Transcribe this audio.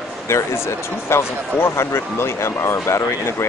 There is a 2,400 milliamp hour battery integrated.